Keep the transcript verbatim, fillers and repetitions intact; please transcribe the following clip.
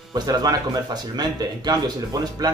pues te las van a comer fácilmente. En cambio, si le pones plantas